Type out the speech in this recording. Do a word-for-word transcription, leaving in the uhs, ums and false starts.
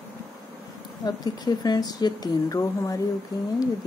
अब देखिए फ्रेंड्स, ये तीन रो हमारी हो गई हैं। ये।